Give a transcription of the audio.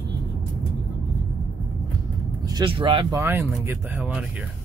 Let's just drive by and then get the hell out of here.